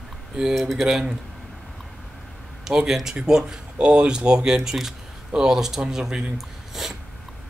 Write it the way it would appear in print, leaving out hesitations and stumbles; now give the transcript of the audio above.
Yeah, we get in. Log entry 1. Oh, there's log entries. Oh, there's tons of reading.